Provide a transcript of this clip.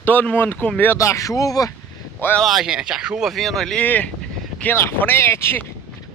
Todo mundo com medo da chuva. Olha lá, gente, a chuva vindo ali, aqui na frente.